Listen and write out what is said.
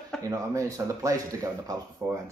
You know what I mean? So the players used to go in the pubs beforehand.